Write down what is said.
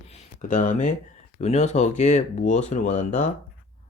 그 다음에 요 녀석의 무엇을 원한다?